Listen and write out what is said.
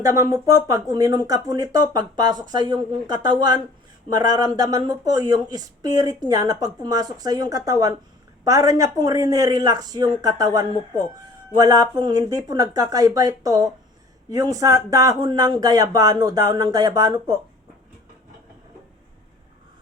Mararamdaman mo po, pag uminom ka po nito, pagpasok sa iyong katawan, mararamdaman mo po yung spirit niya na pag pumasok sa iyong katawan, para niya pong rinirelax yung katawan mo po. Wala pong, hindi po nagkakaiba ito, yung sa dahon ng gayabano po.